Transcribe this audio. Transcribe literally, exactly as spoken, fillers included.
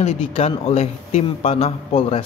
Penyelidikan oleh tim Panah Polres.